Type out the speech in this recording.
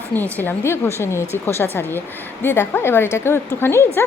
নিয়েছিলাম, দিয়ে ঘষে নিয়েছি খোসা ছাড়িয়ে। দিয়ে দেখো এবার এটাকেও একটুখানি জাস্ট।